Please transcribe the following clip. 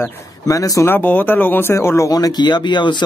मैंने सुना बहुत है लोगों से और लोगों ने किया भी है। उससे।